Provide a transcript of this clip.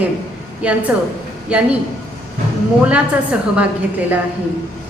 यांनी मोलाचा सहभाग घेतलेला आहे.